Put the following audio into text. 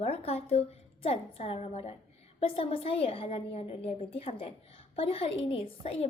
Wabarakatuh dan salam Ramadan. Bersama saya Hanania Nulia binti Hamdan. Pada hari ini saya